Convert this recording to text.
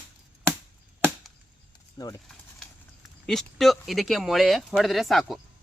ನೋಡಿ, ಇಷ್ಟು ಇದಕ್ಕೆ ಮೊಳೆ ಹೊಡೆದ್ರೆ ಸಾಕು.